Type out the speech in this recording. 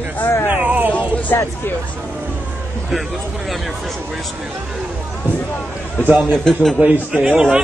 All right. That's cute. Here, let's put it on the official weigh scale. It's on the official weigh scale right.